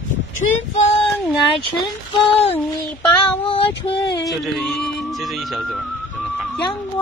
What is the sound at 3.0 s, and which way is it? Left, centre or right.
Female singing, left.